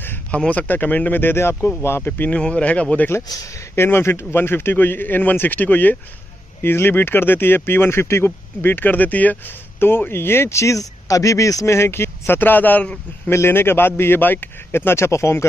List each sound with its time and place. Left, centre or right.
0.3 s speech: centre
2.3 s speech: centre
3.7 s speech: left